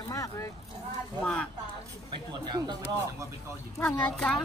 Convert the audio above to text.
มากเลย มาก ไปตรวจยังไปตรวจยังว่าเป็นต้อหิน ว่าไงจ๊ะ